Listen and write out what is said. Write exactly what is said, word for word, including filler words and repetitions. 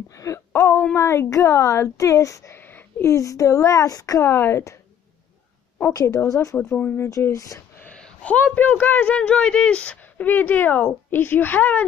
Oh my god, this is the last card. Okay, those are football images. Hope you guys enjoyed this video. If you haven't